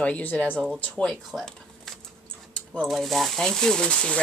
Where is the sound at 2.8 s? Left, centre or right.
Centre.